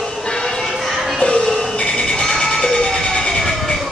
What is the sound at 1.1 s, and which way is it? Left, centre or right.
Music, left.